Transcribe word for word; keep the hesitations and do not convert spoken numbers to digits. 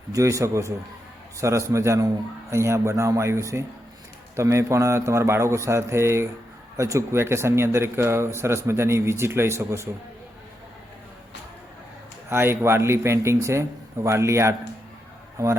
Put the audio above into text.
જોઈ શકો છો, સરસ મજાનું અહીંયા બનાવવામાં આવ્યું છે. તમે પણ તમારા બાળકો સાથે અચૂક વેકેશનની અંદર એક સરસ મજાની વિઝિટ લઈ શકો છો. આ એક વારલી પેઇન્ટિંગ છે, વારલી આર્ટ. અમારા.